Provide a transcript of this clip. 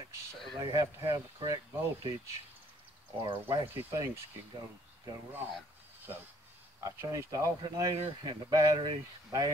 They have to have the correct voltage or wacky things can go wrong. So I changed the alternator and the battery. Bam.